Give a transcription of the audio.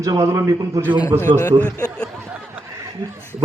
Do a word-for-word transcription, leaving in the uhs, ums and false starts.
तुमच्या बाजूला मी पण खुर्ची घेऊन बसलो असतो.